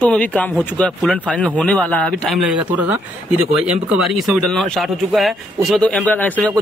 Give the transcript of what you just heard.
तो में भी काम हो चुका है, full and final होने वाला है, अभी टाइम लगेगा थोड़ा सा। ये देखो भाई एम्प का वायरिंग इसमें भी डलना स्टार्ट हो चुका है, उसमें तो एम्प का कनेक्शन आपको।